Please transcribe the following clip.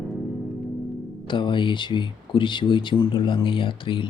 കർത്താവായ യേശുവേ, കുരിശ് വഹിച്ചുകൊണ്ടുള്ള അങ്ങേ യാത്രയിൽ.